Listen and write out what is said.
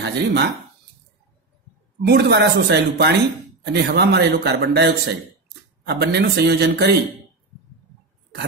હાજરીમાં મૂળ દ્વારા શોષાયેલું પાણી અને હવામાં રહેલું કાર્બન ડાયોક્સાઇડ, આ બંનેનું સંયોજન કરી.